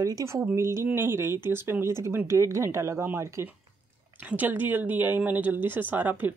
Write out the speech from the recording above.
रही थी, वो मिल ही नहीं रही थी। उस पर मुझे तकरीबन 1.5 घंटा लगा मार्केट। जल्दी जल्दी आई, मैंने जल्दी से सारा फिर।